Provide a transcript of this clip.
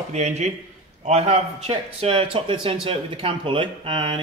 Top of the engine. I have checked top dead centre with the cam pulley, and